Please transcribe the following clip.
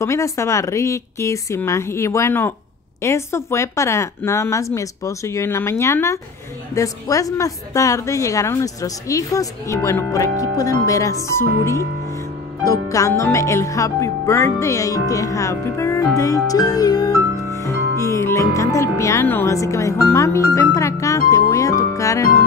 Comida estaba riquísima. Y bueno, esto fue para nada más mi esposo y yo en la mañana. Después, más tarde, llegaron nuestros hijos. Y bueno, por aquí pueden ver a Suri tocándome el Happy Birthday. Ahí que Happy Birthday to you. Y le encanta el piano, así que me dijo: mami, ven para acá, te voy a tocar.